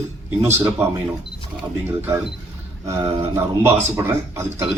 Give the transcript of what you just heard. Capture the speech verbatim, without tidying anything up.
இன்னும் சிறப்பாக அமையணும் அப்படிங்கிறதுக்காக ஆஹ், நான் ரொம்ப ஆசைப்படுறேன். அதுக்கு தகுதி.